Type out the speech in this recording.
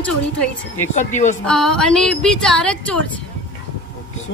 ચોરી થઈ છે. એક જ દિવસમાં? અને એ બી ચાર જ ચોર છે.